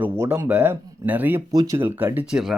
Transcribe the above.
உடம்பை நிறைய பூச்சிகள் கடித்து.